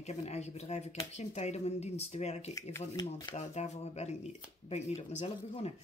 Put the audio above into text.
Ik heb een eigen bedrijf, ik heb geen tijd om in dienst te werken van iemand. Daarvoor ben ik niet op mezelf begonnen.